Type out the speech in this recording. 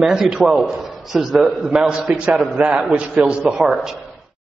Matthew 12 says the mouth speaks out of that which fills the heart.